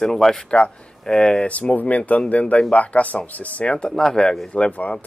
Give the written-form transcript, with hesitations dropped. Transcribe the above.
Você não vai ficar se movimentando dentro da embarcação. Você senta, navega, levanta.